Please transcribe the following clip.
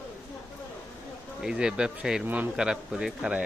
এই যে ব্যবসায়ীর মন খারাপ করে খাড়ায়।